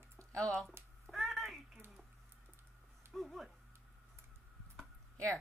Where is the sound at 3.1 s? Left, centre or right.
Centre.